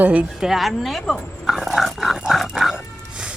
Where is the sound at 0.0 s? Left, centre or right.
Centre.